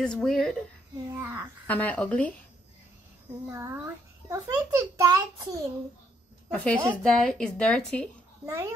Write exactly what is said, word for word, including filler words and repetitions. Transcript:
Is weird? Yeah. Am I ugly? No. Your face is dirty. My face is di- is dirty? No,